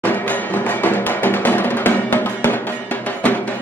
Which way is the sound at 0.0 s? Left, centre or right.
Left.